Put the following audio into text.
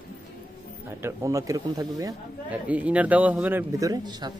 আর এটার ওনা কীরকম থাকবে ভাইয়া? আর ইনার দেওয়া হবে না ভিতরে?